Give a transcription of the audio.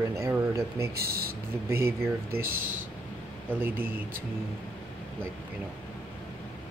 An error that makes the behavior of this LED to, like, you know.